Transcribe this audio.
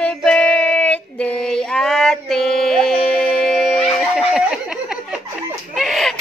Birthday, ate!